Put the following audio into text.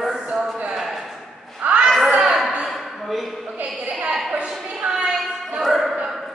So good. Awesome. Okay, get ahead. Push him behind. No, no.